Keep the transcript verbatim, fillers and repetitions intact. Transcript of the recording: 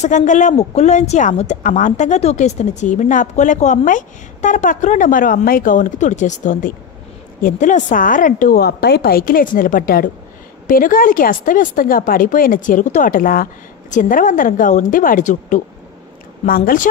గంగల్లా ముక్కుల్లోంచి అము అమాంతంగా దూకేస్తున్న చీమిడిని ఆపుకోలేక ఓ అమ్మాయి తన పక్కనున్న మరో అమ్మాయి గౌనుకు తుడిచేస్తోంది. ఇంతలో సార్ అంటూ ఓ అబ్బాయి పైకి లేచి నిలబడ్డాడు. పెనుగాలికి అస్తవ్యస్తంగా పడిపోయిన చెరుకు తోటలా చిందరవందరంగా ఉంది వాడి జుట్టు. మంగళ.